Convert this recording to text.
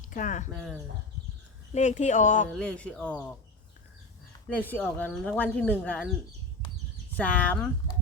ค่ะ เออ เลขที่ออก เออเลขสิออก เลขสิออกกันรางวัลที่หนึ่งกับอัน3